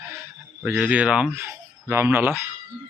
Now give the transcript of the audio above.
ওই যে রামলালা।